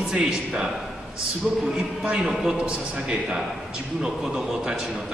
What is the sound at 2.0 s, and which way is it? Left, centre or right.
Speech, centre.